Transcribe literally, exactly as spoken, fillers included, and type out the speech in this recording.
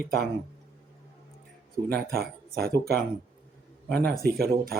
ตัง สุณาถะ สาธุกัง มะนะสิกะโรถะ.